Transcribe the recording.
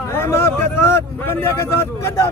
हम आपके साथ कंधे के साथ कंधा।